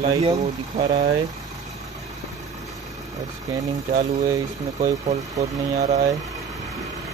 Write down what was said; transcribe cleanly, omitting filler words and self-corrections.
Light वो दिखा रहा है और स्कैनिंग चालू है, इसमें कोई फॉल्ट कोड नहीं आ रहा है।